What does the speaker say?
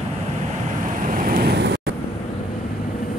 (no speech)